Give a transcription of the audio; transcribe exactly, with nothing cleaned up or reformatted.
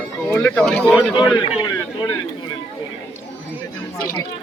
തോളിൽ. തോളിൽ, തോളിൽ, തോളിൽ.